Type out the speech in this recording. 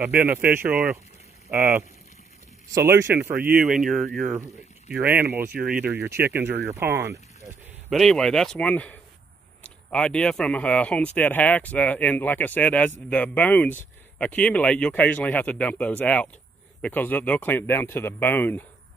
Beneficial solution for you and your animals, either your chickens or your pond. But anyway, that's one idea from Homestead Haxx. And like I said, as the bones accumulate, you'll occasionally have to dump those out because they'll clean it down to the bone.